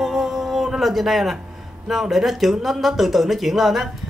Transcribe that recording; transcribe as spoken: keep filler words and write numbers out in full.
Nó lên trên đây nè, nó để nó chuyển, nó nó từ từ nó chuyển lên á.